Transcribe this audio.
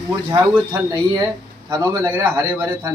मुरझाए हुए थन नहीं है, थनों में लग रहा है हरे भरे थन।